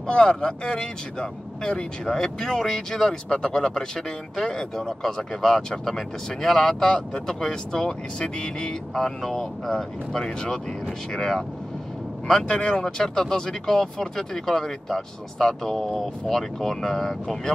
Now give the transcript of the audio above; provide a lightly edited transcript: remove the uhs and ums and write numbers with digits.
Ma guarda, è rigida, è rigida, è più rigida rispetto a quella precedente ed è una cosa che va certamente segnalata. Detto questo, i sedili hanno il pregio di riuscire a mantenere una certa dose di comfort. Io ti dico la verità, ci sono stato fuori con mia